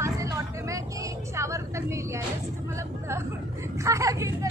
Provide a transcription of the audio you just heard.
वहाँ से लौटते में कि एक शावर तक नहीं लिया है, जस्ट मतलब खाया।